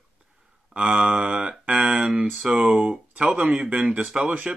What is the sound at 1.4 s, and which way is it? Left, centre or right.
Speech, right.